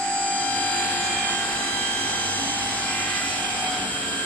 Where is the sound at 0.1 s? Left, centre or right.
Left.